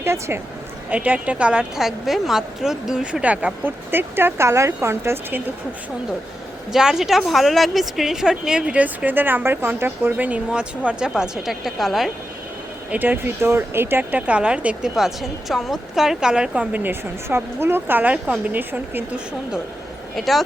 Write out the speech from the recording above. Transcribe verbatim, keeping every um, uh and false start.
ঠিক আছে? এটা একটা কালার থাকবে মাত্র দুইশো টাকা। প্রত্যেকটা কালার কন্ট্রাস্ট কিন্তু খুব সুন্দর। যার যেটা ভালো লাগবে স্ক্রিনশট নিয়ে ভিডিও স্ক্রিনে নাম্বার কন্ট্যাক্ট করবেন। ইমো আছে, হোয়াটসঅ্যাপ আছে। এটা একটা কালার, এটার ভিতর এটা একটা কালার দেখতে পাচ্ছেন, চমৎকার কালার কম্বিনেশন। সবগুলো কালার কম্বিনেশন কিন্তু সুন্দর। এটাও।